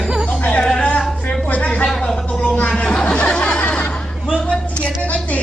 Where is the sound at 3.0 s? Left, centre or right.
Left.